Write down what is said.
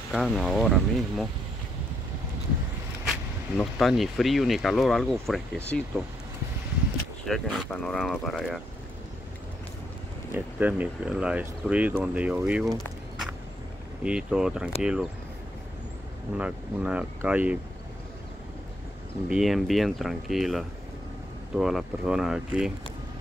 Bacano ahora mismo. No está ni frío ni calor, algo fresquecito. Chequen el panorama para allá. Esta es la street donde yo vivo. Y todo tranquilo. Una calle bien, bien tranquila. Todas las personas aquí.